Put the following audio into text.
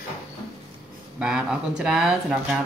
បាទអរគុណច្រើនសម្រាប់ការ។